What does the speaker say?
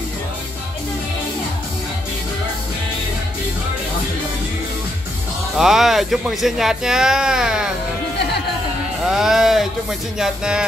Rồi, chúc mừng sinh nhật nha. Rồi, chúc mừng sinh nhật nè.